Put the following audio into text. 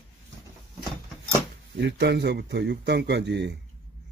1단서부터 6단까지.